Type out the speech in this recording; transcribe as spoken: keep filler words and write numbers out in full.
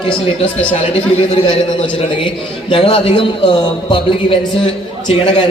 ലൊക്കേഷനിൽ ഏറ്റവും speciality feel ചെയ്യുന്ന ഒരു കാര്യം എന്താണെന്ന് വെച്ചിട്ടുണ്ടെങ്കിൽ, ഞങ്ങൾ അധികം പബ്ലിക് ഇവന്റ്സ് ചെയ്യണ കാര്യം.